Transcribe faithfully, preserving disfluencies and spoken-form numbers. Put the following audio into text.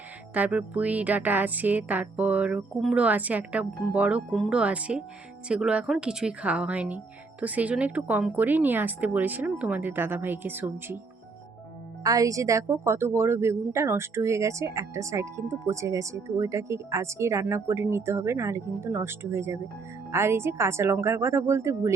তারপর পুঁই ডাঁটা আছে, তারপর কুমড়ো আছে, একটা বড় কুমড়ো আছে, সেগুলো এখন কিছুই খাওয়া হয়নি। তো সেই জন্য একটু কম করেই নিয়ে আসতে বলেছিলাম তোমাদের দাদাভাইকে সবজি। আর এই যে দেখো কত বড় বেগুনটা নষ্ট হয়ে গেছে, একটা সাইড কিন্তু পচে গেছে। তো ওইটাকে আজকেই রান্না করে নিতে হবে, নাহলে কিন্তু নষ্ট হয়ে যাবে। আর এই যে কাঁচা লঙ্কার কথা বলতে ভুলে।